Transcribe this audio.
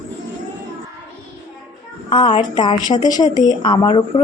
আর তার সাথে সাথে আমার ওপরও।